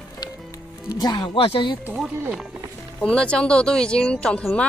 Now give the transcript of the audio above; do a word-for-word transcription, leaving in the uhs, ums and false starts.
呀，我想有多点嘞。我们的豇豆都已经长藤蔓。